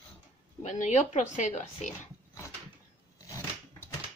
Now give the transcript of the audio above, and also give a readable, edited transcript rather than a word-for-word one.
Bueno, yo procedo así.